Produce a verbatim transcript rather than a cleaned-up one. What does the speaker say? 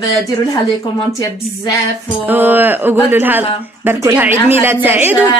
ديروا لها les commentaires بزاف و... وقولوا لها باركوا لها عيد ميلاد سعيد.